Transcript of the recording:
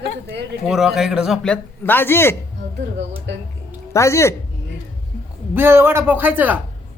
पोरं का इकडे झोपल्यात. दाजी, दुर्गा गोटंकी. दाजी, भेळ वडापाव खायचं का?